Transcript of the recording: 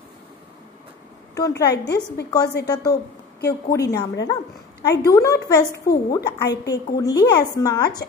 Don't write this because এটা তো কেউ করি না আমরা, না? I do not waste food. I take only as much.